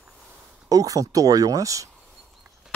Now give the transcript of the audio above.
Ook van Thor, jongens.